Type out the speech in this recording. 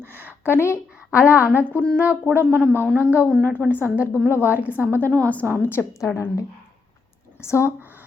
కానీ అలా అనుకున్నా కూడా మనం మౌనంగా ఉన్నటువంటి సందర్భంలో వారికి సమాధానం ఆ స్వామి చెప్తాడండి. సో.